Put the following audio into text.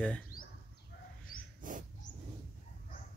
है।